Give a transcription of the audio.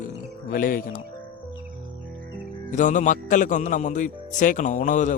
விளைவிக்கணும். இதை வந்து மக்களுக்கு வந்து நம்ம வந்து சேர்க்கணும். உணவு.